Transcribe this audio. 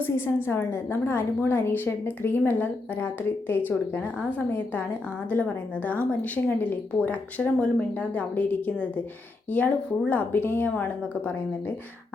Season 7 നമ്മുടെ അനുമോൾ അനീഷേട്ടന് ക്രീമെല്ലാം രാത്രി തേച്ച് കൊടുക്കുകയാണ്. ആ സമയത്താണ് ആദില പറയുന്നത്, ആ മനുഷ്യൻ കണ്ടില്ലേ ഇപ്പോൾ ഒരക്ഷരം പോലും മിണ്ടാതെ അവിടെ ഇരിക്കുന്നത്, ഇയാൾ ഫുൾ അഭിനയമാണെന്നൊക്കെ പറയുന്നുണ്ട്.